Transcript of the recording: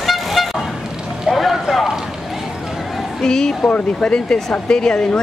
Y por diferentes arterias de